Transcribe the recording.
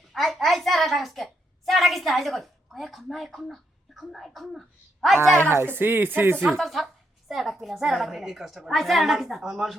I I sir ডাকিস K? Sir ডাকিস না, এই যে কই কই এখন না, এখন না, এখন না, এখন না। I sir. I high, C C C. Sir sir, sir ডাকবি না, স্যার ডাকবি না। এই কাজটা I sir ডাকিস না। আমার।